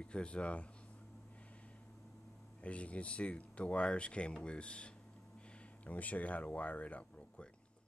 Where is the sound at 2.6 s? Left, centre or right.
Left.